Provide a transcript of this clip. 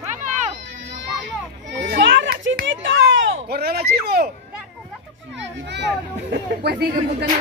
¡Vamos! ¡Corre, chinito! ¡Corre, chino! Pues sí, que.